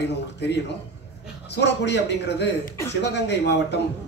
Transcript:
உங்களுக்கு தெரியணும். சூரக்குடி அப்படிங்கிறது சிவகங்கை மாவட்டம்.